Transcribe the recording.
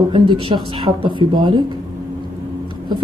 عندك شخص حاطه في بالك. ففي.